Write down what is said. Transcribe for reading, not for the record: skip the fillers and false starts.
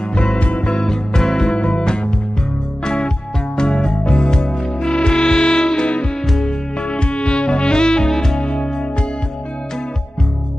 (no speech)